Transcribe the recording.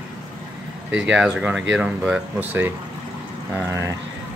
These guys are going to get them, but we'll see. All right.